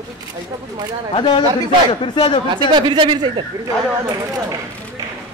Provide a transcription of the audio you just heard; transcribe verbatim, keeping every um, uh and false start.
ऐसा कुछ मजा नहीं। आ जाओ आ जाओ, फिर से आ जाओ, फिर से आ जाओ, फिर से। कार्तिक भाई, फिर से फिर से इधर। फिर से आ जाओ, आ जाओ।